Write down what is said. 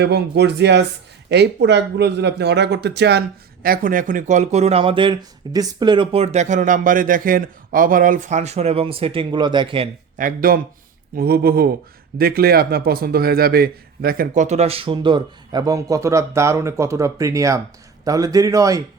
এবং গর্জিয়াস এই প্রোডাক্টগুলো যদি আপনি অর্ডার করতে চান, এখনই কল করুন আমাদের ডিসপ্লের ওপর দেখানো নাম্বারে। দেখেন ওভারঅল ফাংশন এবং সেটিংগুলো দেখেন, একদম হুবহু দেখলে আপনার পছন্দ হয়ে যাবে। দেখেন কতটা সুন্দর এবং কতটা দারুণ, কতটা প্রিমিয়াম। তাহলে দেরি নয়।